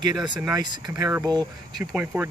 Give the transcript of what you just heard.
Get us a nice comparable 2.4